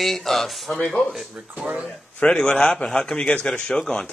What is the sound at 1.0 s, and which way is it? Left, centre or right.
Speech, left.